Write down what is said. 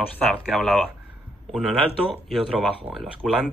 Los ZARD que hablaba, uno en alto y otro bajo, el basculante.